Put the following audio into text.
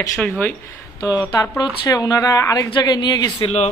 টেকসই হয়। তো তারপর হচ্ছে ওনারা আরেক জায়গায় নিয়ে গেছিল।